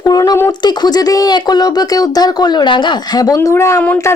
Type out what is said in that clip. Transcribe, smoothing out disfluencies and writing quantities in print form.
পুরনো মূর্তি খুঁজে দিয়ে একলব্যকে উদ্ধার করলো রাঙা। হ্যাঁ বন্ধুরা, এমনটা।